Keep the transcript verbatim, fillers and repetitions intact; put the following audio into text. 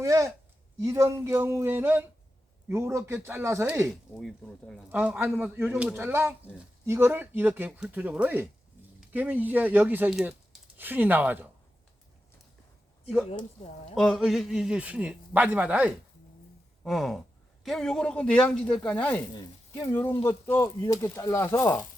이런 경우에는 요렇게 잘라서 이, 오입으로 잘라. 어, 아니면 요 정도 잘라. 예. 이거를 이렇게 훑어줘 버려. 그러면 이제 여기서 이제 순이 나와져. 이거 여름순이 나와요? 어 이제, 이제 순이 마지막이다. 어. 그러면 요거는 그 내양지 될 거냐. 예. 그럼 요런 것도 이렇게 잘라서.